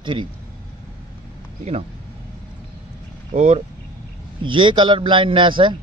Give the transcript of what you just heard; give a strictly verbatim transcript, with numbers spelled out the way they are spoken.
Three, ठीक है ना। और ये कलर ब्लाइंडनेस है।